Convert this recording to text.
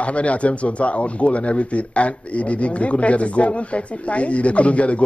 How many attempts on goal and everything, and they couldn't get a goal. 35? They couldn't get a goal.